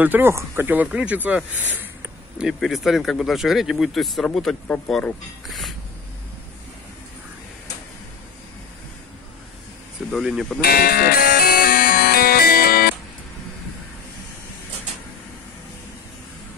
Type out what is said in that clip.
0,3 котел отключится и перестанет как бы дальше греть и будет, то есть, работать по пару. Все, давление поднимается.